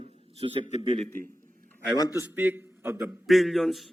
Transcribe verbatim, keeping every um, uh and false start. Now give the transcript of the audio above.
Susceptibility. I want to speak of the billions.